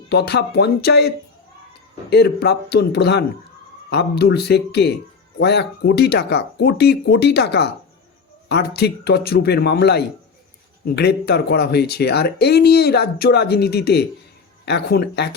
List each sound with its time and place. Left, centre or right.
0.1 s speech: left